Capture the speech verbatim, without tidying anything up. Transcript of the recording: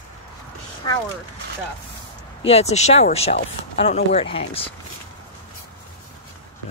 Shower stuff. Yeah, it's a shower shelf. I don't know where it hangs.